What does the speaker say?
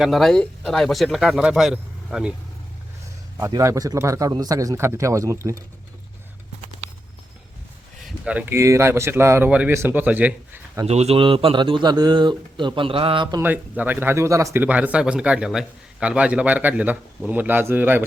करणार आहे रायबा शेटला काढणार आहे बाहेर. आम्ही आधी रायबा शेटला बाहेर काढून सगळ्यांनी खाद्य ठेवायचं म्हणतोय, कारण की रायबा शेटला रविवारी व्यसन टोचायचे आहे. आणि जवळजवळ 15 दिवस झालं, 15 पण नाही, जरा एक 10 दिवस झाला असतील बाहेर साहेबांनी काढलेला नाही. काल बाजीला बाहेर काढलेला, म्हणून म्हटलं आज रायबा.